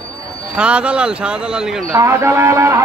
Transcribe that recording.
Shahjalal, Shahjalal নিগন্ডা। Shahjalal.